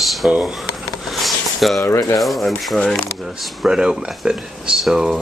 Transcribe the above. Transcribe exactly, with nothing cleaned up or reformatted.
So uh, right now I'm trying the spread out method. So.